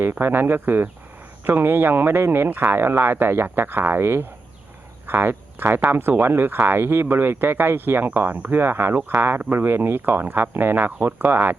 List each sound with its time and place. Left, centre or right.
0.0 s speech: right